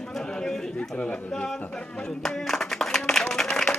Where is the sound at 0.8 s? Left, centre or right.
Left.